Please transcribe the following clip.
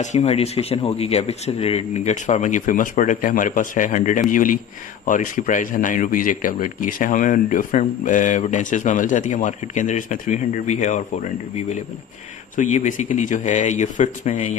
आज की हमारी डिस्कशन होगी गैबिक्स से related. Gets pharma की फेमस प्रोडक्ट है, हमारे पास है 100 mg वाली और इसकी प्राइस है 9 रुपीज़ एक टैबलेट की। इसे हमें डिफरेंट पोटेंसीज में मिल जाती है मार्केट के अंदर। इसमें 300 भी है और 400 भी अवेलेबल है। सो ये बेसिकली जो है ये फिट्स में।